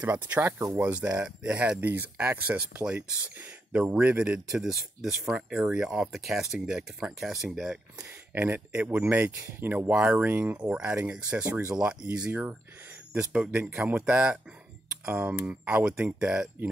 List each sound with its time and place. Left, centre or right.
0.0 s speech: centre
0.4 s speech: right
0.9 s speech: centre
2.8 s speech: centre
4.5 s speech: centre
8.4 s speech: right
13.3 s speech: centre